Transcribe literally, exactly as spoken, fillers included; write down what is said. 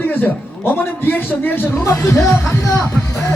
계세요? 어머님 리액션, 리액션 음악 주세요. 갑니다.